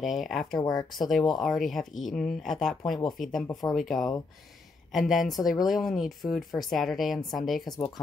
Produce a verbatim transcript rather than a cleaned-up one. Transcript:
After work, so they will already have eaten at that point. We'll feed them before we go. And then, so they really only need food for Saturday and Sunday 'cause we'll come.